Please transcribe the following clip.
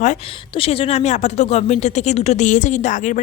হয়। তো সেই জন্য আমি আপাতত গভর্নমেন্টের থেকেই দুটো দিয়েছি, কিন্তু আগের।